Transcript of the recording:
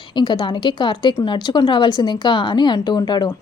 ఇంకా దానికి కార్తీక్ నడుచుకొని రావాల్సింది ఇంకా అని అంటూ ఉంటాడు.